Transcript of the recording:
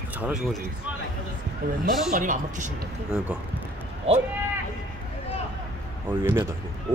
잘하셔가지고. 웬만한 거 아니면 안 먹히시는 것 같아. 그러니까. 어? 이거 애매하다 이거.